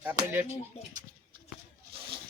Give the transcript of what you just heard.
આપણે લેટ.